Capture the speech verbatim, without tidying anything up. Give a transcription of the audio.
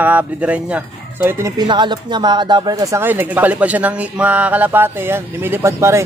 Pinaka-breederan niya. So ito yung pinakalop niya mga kadabarkads sa ngayon. Nagpalipad siya ng mga kalapate, yan, lumilipad pa rin.